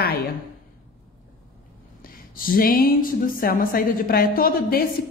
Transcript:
Gente do céu, uma saída de praia toda desse